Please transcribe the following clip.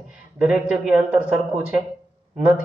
દરેક જગ્યાએ અંતર સરખું છે? નથી.